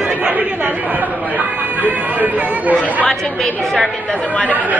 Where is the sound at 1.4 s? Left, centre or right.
Right.